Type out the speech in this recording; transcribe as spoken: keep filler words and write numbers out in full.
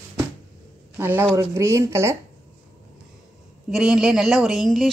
நல்லா ஒரு green colour, க்ரீன்லேயே நல்ல ஒரு இங்கிலீஷ்.